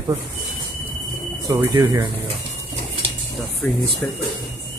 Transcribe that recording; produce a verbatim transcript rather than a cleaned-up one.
That's what we do here in the U S. Got free newspaper.